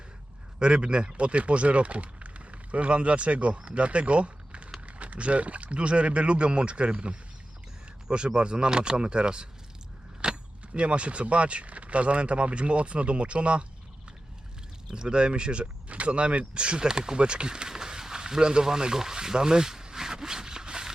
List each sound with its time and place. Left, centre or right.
0.6 s speech: right
8.4 s speech: right
10.2 s keys jangling: right
10.8 s speech: right
14.8 s speech: right
17.7 s a sound: right